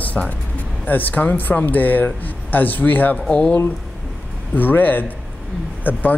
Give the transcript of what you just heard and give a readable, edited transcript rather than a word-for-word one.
It's coming from there, as we have all read a bunch.